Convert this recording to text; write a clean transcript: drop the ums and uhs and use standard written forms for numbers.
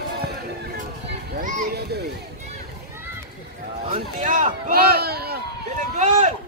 Cantik ah. Gol. Kena gol.